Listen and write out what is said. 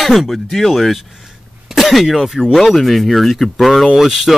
But the deal is, you know, if you're welding in here, you could burn all this stuff.